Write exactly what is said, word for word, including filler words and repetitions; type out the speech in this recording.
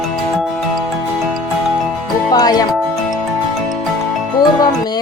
ఉపాయం: పూర్వం.